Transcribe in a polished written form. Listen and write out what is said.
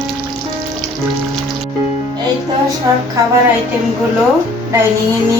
এই তো সব খাবার আইটেমগুলো ডাইনিংয়ে নিয়ে।